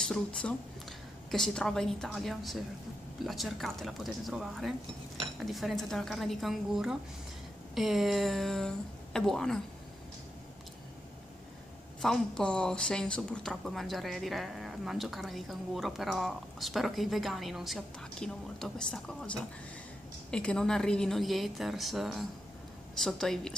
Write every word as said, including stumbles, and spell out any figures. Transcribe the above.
Struzzo, che si trova in Italia, se la cercate la potete trovare, a differenza della carne di canguro, e è buona. Fa un po' senso purtroppo mangiare, dire mangio carne di canguro, però spero che i vegani non si attacchino molto a questa cosa e che non arrivino gli haters sotto ai,